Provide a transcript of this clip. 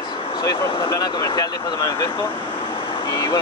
Soy Jorge Zaplana, comercial de J. Manuel Crespo. Y bueno,